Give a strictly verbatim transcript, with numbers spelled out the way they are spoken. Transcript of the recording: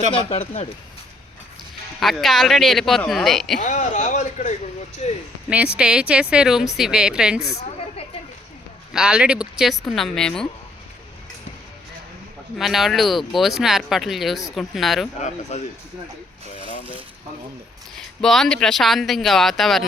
పెడుతున్నాడు. అక్క ఆల్రెడీ వెళ్ళిపోతుంది. మేము స్టే చేసే రూమ్స్ ఇవే friends. Already book చేసుకున్నాం మేము. మన వాళ్ళు భోజనం ఏర్పాట్లు చేసుకుంటున్నారు. బాగుంది, ప్రశాంతంగా వాతావరణం.